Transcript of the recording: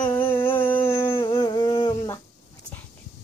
What's that?